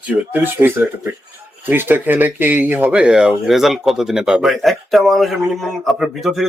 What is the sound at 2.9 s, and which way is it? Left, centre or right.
Speech, centre.